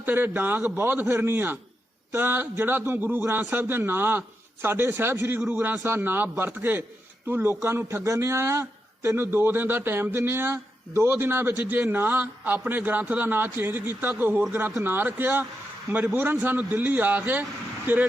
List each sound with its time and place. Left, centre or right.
0.0 s a man's voice: right